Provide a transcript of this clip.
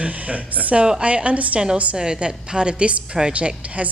So I understand also that part of this project has